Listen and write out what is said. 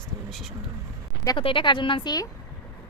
বেশি সুন্দর। দেখো তো এটা কার জন্য আনছি?